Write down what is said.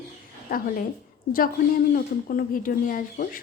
তাহলে যখনই আমি নতুন কোনো ভিডিও নিয়ে আসবো।